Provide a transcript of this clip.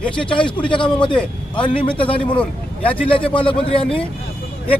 140 कोटीच्या कामामध्ये अनियमितता झाली म्हणून या जिल्ह्याचे पालकमंत्री यांनी एक